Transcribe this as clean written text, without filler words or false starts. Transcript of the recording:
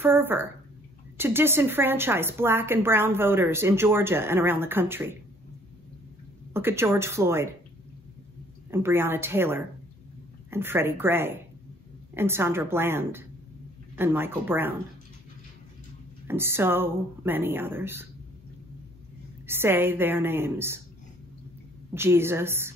Fervor to disenfranchise black and brown voters in Georgia and around the country. Look at George Floyd and Breonna Taylor and Freddie Gray and Sandra Bland and Michael Brown and so many others. Say their names. Jesus.